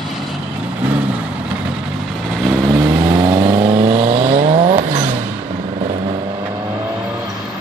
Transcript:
(no speech)